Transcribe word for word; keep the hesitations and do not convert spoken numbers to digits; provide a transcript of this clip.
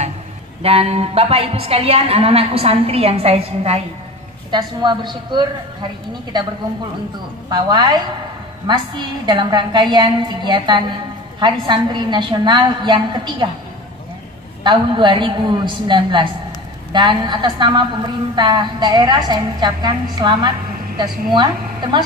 Dan Bapak Ibu sekalian, anak-anakku santri yang saya cintai, kita semua bersyukur hari ini kita berkumpul untuk pawai masih dalam rangkaian kegiatan Hari Santri Nasional yang ketiga tahun dua ribu sembilan belas. Dan atas nama pemerintah daerah saya mengucapkan selamat untuk kita semua, termasuk